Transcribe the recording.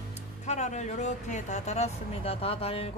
카라를 이렇게 다 달았습니다. 다 달고.